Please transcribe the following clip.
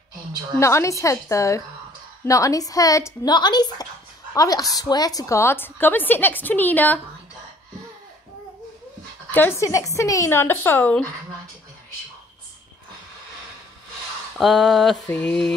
Not on his head, though. Not on his head. Not on his head. I swear to God. Go and sit next to Nina. Go and sit next to Nina on the phone. I can write it with her if she wants. Earthy.